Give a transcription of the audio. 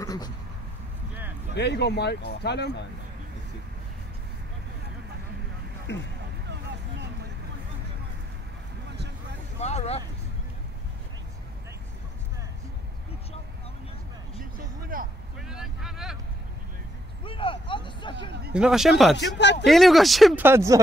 There you go, Mike. Tell him. He's not got shin pads. He ain't even got shin pads on.